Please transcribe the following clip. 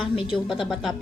Medyo bata-bata pa.